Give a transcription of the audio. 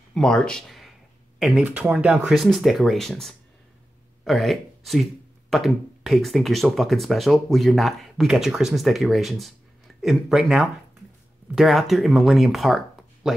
March, and they've torn down Christmas decorations. All right? So you fucking pigs think you're so fucking special. Well, you're not. We got your Christmas decorations. And right now, they're out there in Millennium Park.